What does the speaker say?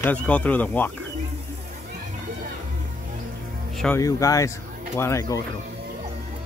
Let's go through the walk. Show you guys what I go through.